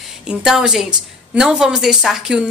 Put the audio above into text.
Então, gente, não vamos deixar que o